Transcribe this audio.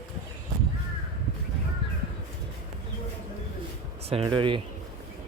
Sanitary.